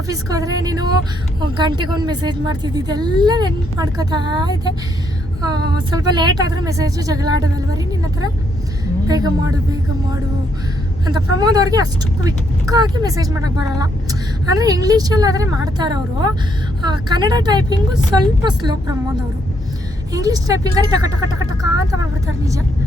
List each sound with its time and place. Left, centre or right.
0.1 s speech: centre
11.3 s speech: centre
20.1 s speech: centre